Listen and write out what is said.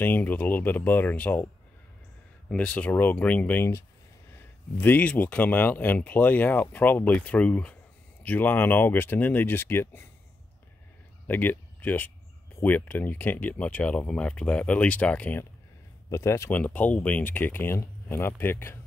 Steamed with a little bit of butter and salt. And this is a row of green beans. These will come out and play out probably through July and August, and then they get just whipped, and you can't get much out of them after that. At least I can't. But that's when the pole beans kick in, and I pick.